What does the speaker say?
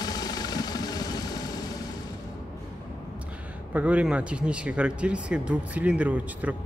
Поговорим о технических характеристиках двухцилиндрового.